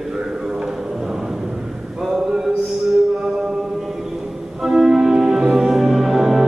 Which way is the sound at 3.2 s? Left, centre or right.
Centre.